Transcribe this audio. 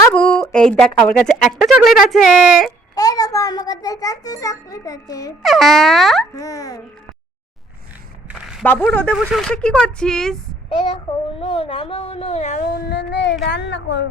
বাবু, এই দেখ, আমার কাছে একটা চকলেট আছে। এই দেখো, আমার কাছে চারটে চকলেট আছে। হ্যাঁ। হ্যাঁ। বাবু, রোদে বসে বসে কি করছিস? এই দেখো উনুন, আমার উনুন, আমি উনুনে রান্না করবো।